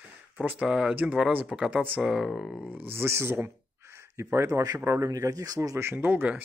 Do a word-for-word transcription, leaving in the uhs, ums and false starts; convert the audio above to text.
Просто один-два раза покататься за сезон. И поэтому вообще проблем никаких, служит очень долго.